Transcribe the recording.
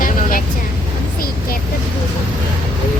വില്ലേജാണ്. CK.